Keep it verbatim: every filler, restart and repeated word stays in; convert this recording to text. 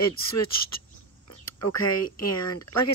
It switched okay, and like I